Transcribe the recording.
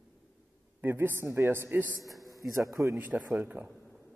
Wir wissen, wer es ist, dieser König der Völker.